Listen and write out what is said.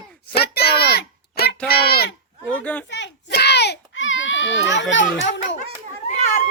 57, 58, 59. 9 9 9.